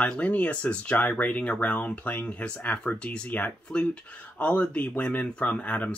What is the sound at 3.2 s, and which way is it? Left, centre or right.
Speech, left.